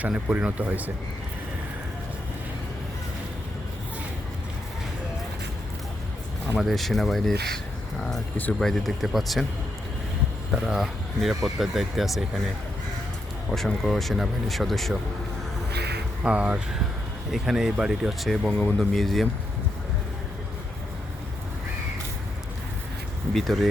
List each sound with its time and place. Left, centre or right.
0.1 s speech: centre
6.6 s speech: centre
8.5 s speech: centre
10.5 s speech: centre
13.5 s speech: centre
16.2 s speech: centre
17.3 s speech: centre
18.5 s speech: centre
18.9 s speech: centre
23.3 s speech: centre